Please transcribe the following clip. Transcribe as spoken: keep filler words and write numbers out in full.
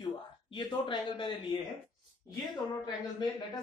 R. ये दो triangle मैंने लिए हैं। ये दोनों ट्रायंगल में let us.